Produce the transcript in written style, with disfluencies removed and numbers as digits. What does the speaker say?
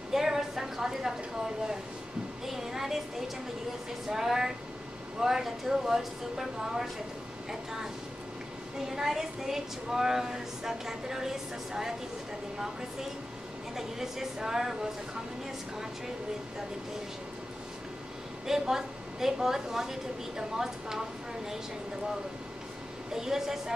There were some causes of the Cold War. The United States and the USSR were the two world superpowers at the time. The United States was a capitalist society with a democracy, and the USSR was a communist country with a dictatorship. They both wanted to be the most powerful nation in the world. The USSR